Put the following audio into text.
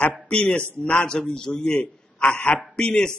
Happiness ના જવી જોઈએ. આ હેપીનેસ.